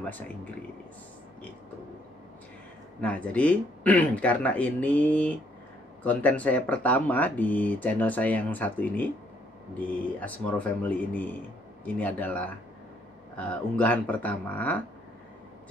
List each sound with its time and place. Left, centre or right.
0.0 s speech: centre
3.0 s speech: centre